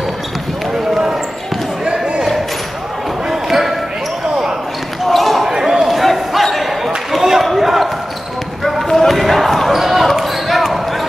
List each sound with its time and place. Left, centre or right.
1.9 s a sound: right
3.3 s basketball bounce: centre
5.0 s basketball bounce: centre
5.4 s basketball bounce: centre
5.9 s a sound: centre
7.4 s basketball bounce: centre